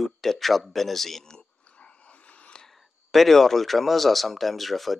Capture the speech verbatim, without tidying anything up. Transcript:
Deutetrabenazine. Perioral tremors are sometimes referred